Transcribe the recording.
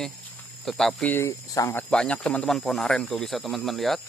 Tetapi sangat banyak teman-teman pohon aren tuh, bisa teman-teman lihat.